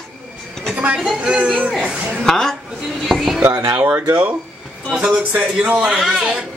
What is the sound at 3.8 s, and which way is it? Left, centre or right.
Speech, right.